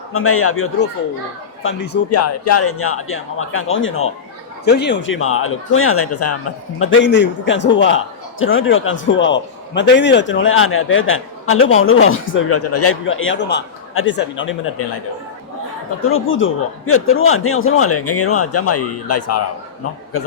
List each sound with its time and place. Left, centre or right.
0.1 s a man's voice: left
2.0 s a man's voice: left
16.0 s a man's voice: left